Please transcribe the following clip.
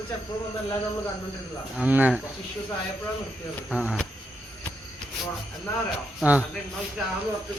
എപ്പോഴും വന്നെല്ലാം നമ്മൾ കണ്ടോണ്ടിരുന്നതാ. അങ്ങനെ. കുറച്ച് ഇഷ്യൂസ് ആയപ്പോഴാണ് നിർത്തിയത്. ആ ആ. എന്നാ അറിയോ? ആ. നല്ല ഇൻട്രസ്റ്റ് ആന്ന് പറഞ്ഞിട്ട്.